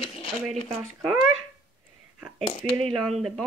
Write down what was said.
A really fast car. It's really long, the